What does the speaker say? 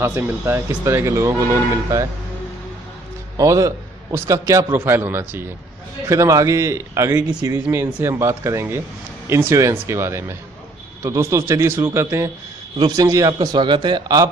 से मिलता है, किस तरह के लोगों को लोन मिलता है और उसका क्या प्रोफाइल होना चाहिए। फिर हम आगे की सीरीज़ में इनसे हम बात करेंगे इंश्योरेंस के बारे में। तो दोस्तों चलिए शुरू करते हैं। रूप सिंह जी, आपका स्वागत है। आप